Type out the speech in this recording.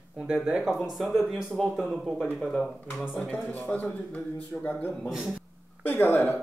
Com o Dedeco avançando e o Ednilson voltando um pouco ali para dar um lançamento. Então a gente faz o Ednilson jogar gamão. Bem, galera,